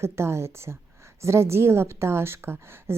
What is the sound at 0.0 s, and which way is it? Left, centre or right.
A woman's voice, right.